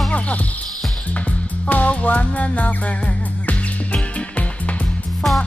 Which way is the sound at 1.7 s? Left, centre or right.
Left.